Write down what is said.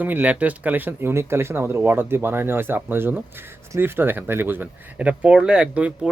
Latest collection, unique collection আমাদের order দিয়ে বানায় নেওয়া হয়েছে আপনাদের জন্য। স্লিভসটা দেখেন, তাইলে বুঝবেন। এটা পরলে একদমই।